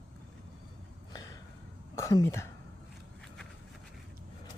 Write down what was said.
큽니다.